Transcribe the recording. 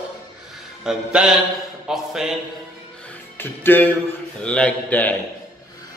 And then off in to do leg day.